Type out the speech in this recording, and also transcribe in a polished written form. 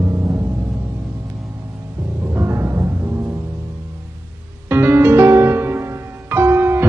(no speech)